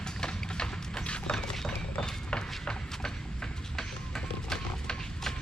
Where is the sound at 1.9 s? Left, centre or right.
Left.